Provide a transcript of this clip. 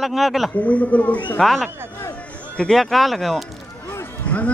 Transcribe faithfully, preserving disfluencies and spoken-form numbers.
Ngakala. Kalak. Kikia kalak.